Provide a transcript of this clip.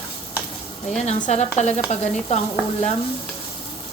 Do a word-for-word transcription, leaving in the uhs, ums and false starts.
Ayan, ang sarap talaga pag ganito ang ulam.